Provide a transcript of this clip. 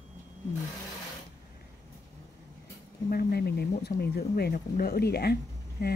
Ừ. Nhưng mà hôm nay mình lấy mụn xong mình dưỡng về nó cũng đỡ đi đã. Ha.